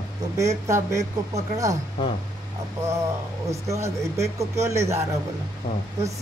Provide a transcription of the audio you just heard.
तो बैग था, बैग को पकड़ा। हाँ। अब उसके बाद बैग को क्यों ले जा रहा हो बोला। हाँ। तो।